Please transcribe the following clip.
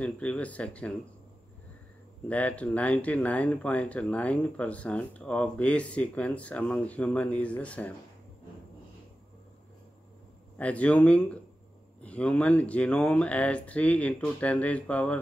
In previous section that 99.9% of base sequence among human is the same. Assuming human genome as 3 into 10 raised power